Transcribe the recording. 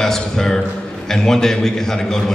With her, and one day a week I had to go to